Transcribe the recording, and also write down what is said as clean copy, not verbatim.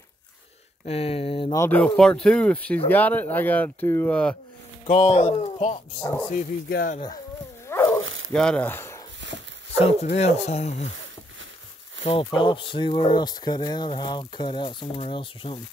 And I'll do a part two if she's got it. I got to call the Pops and see if he's got a something else. I don't know. Call Pops, see where else to cut out, or I'll cut out somewhere else or something.